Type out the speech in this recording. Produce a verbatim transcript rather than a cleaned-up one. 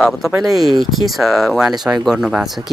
अब तपाईँलाई के छ, उहाँले सहयोग गर्नुभएको छ कि?